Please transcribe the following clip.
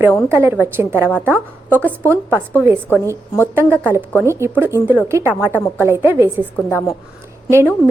Brown colour వచ్చిన తర్వాత ఒక స్పూన్ పసుపు వేసుకొని మొత్తంగా కలుపుకొని ఇప్పుడు ఇందులోకి టమాటా ముక్కలైతే వేసేసుకుందాము. నేను